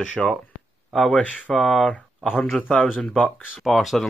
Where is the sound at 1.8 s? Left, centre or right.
Left.